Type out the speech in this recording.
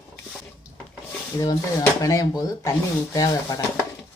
இதை வந்து நான் பிணையும் போது தண்ணி தேவைப்படாது.